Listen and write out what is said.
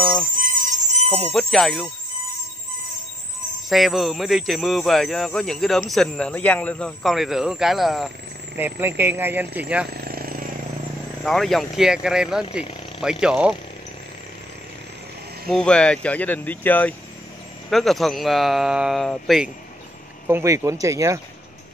Không một vết chày luôn. Xe vừa mới đi trời mưa về cho có những cái đốm sình nó văng lên thôi. Con này rửa một cái là đẹp lên keng ngay anh chị nha. Đó là dòng Kia Carens đó anh chị, 7 chỗ. Mua về chở gia đình đi chơi rất là thuận tiện công việc của anh chị nhé.